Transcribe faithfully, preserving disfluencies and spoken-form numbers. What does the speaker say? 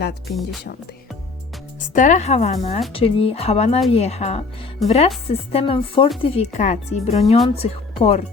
Lat pięćdziesiątych. Stara Hawana, czyli Habana Vieja, wraz z systemem fortyfikacji broniących portu.